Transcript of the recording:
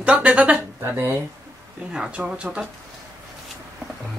Tắt đây, tắt đây. Tắt đi. Anh Hảo cho tắt.